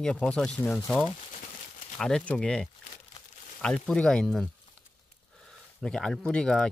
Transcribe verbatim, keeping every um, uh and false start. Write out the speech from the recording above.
이게 버섯이면서 아래쪽에 알뿌리가 있는, 이렇게 알뿌리가.